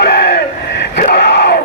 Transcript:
করে।